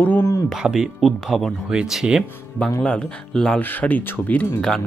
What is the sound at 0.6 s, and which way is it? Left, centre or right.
Speech, centre.